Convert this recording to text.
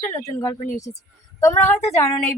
নতুন গল্প নিয়ে এসেছি। তোমরা হয়তো জানো না এই।